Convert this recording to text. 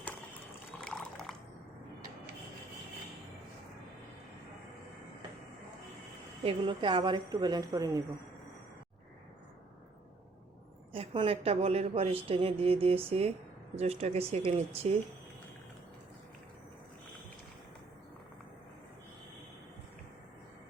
এগুলোকে আবার একটু ব্লেন্ড করে নিব। এখন একটা বলের উপর স্ট্রেনে দিয়ে দিয়েছি, জুসটাকে ছেঁকে নিচ্ছি।